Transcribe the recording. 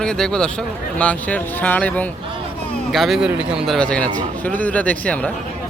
দেখবো দর্শক মাংসের ষাঁড় এবং গাভী গরুগুলি কেমন দরে বেচা কেনা আছে। শুরুতে দুটো দেখছি আমরা।